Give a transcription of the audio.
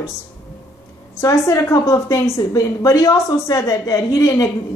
So I said a couple of things, but he also said that he didn't.